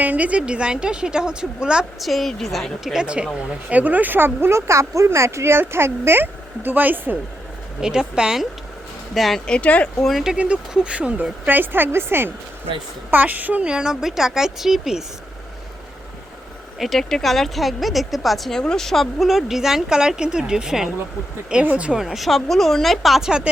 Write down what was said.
যে ডিজাইনটা সেটা হচ্ছে গোলাপ চেরি ডিজাইন, ঠিক আছে? এগুলো সবগুলো কাপড় ম্যাটেরিয়াল থাকবে দুবাই সিল্ক। এটা প্যান্ট, দেন এটার ওড়নাটা কিন্তু খুব সুন্দর। প্রাইস থাকবে সেম 599 টাকায় 3 পিস। এটা একটা কালার থাকবে, দেখতে পাচ্ছেন। এগুলো সবগুলো ডিজাইন কালার কিন্তু ডিফারেন্ট। এ হচ্ছে ওড়না, সবগুলো ওড়নায় 5 হাতে।